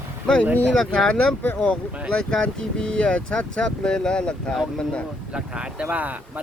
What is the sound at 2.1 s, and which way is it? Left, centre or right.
Speech, centre.